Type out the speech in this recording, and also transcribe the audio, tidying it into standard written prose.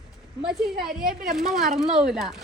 ഉമ്മച്ചി കരിവേപ്പില അമ്മ മറന്നുപോവില്ല.